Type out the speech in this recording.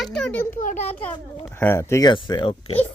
এতদিন পরে যাবো। হ্যাঁ, ঠিক আছে, ওকে।